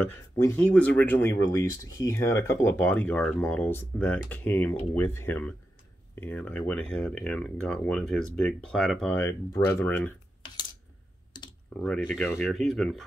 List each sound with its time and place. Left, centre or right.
0.4 s speech: centre
10.4 s a sound: centre
11.7 s speech: centre